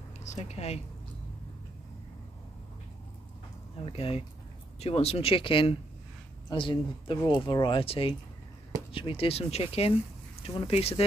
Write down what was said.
It's okay. There we go. Do you want some chicken? As in the raw variety. Should we do some chicken? Do you want a piece of this?